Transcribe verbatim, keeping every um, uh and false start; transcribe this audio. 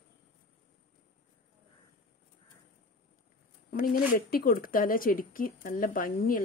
നമ്മളിങ്ങനെ വെട്ടിക്കൊടുത്താലേ ചെടിക്ക് നല്ല ഭംഗിയുള്ള.